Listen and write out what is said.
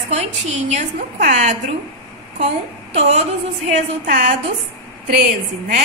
Continhas no quadro com todos os resultados 13, né?